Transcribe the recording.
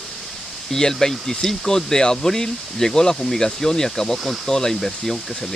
Y el 25 de abril llegó la fumigación y acabó con toda la inversión que se le